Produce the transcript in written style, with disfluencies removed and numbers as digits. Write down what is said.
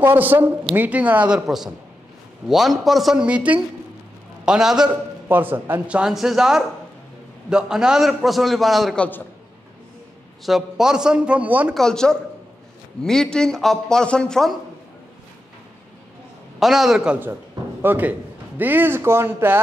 Person meeting another person. One person meeting another person. And chances are the another person will be another culture. So person from one culture meeting a person from another culture. Okay, these contacts.